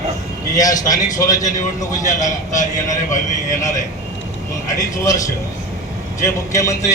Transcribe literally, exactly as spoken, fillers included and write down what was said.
की या स्थानिक स्वराज्य निवडणुकीच्या आता येणारे भावी येणार आहे, मग अडीच वर्ष जे मुख्यमंत्री.